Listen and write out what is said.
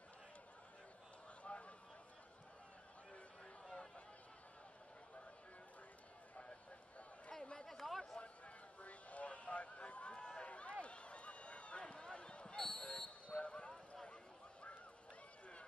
Hey man, that's ours. 1, 2, 3, 4, 5, 6, 8. Hey. 2, 3, 6, 7, 8. 2.